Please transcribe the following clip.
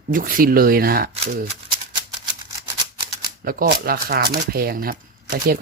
ยุคซินเลยนะฮะเออ แล้วก็ราคาไม่แพงนะครับถ้าเทียบ